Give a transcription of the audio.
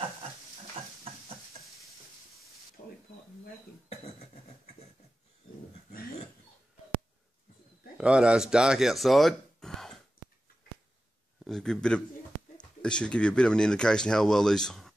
Right, it's dark outside. There's a good bit of. This should give you a bit of an indication how well these